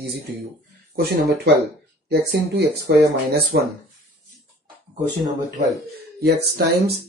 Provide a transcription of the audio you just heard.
Easy to you. Question number 12. X into x square minus 1. Question number 12. X times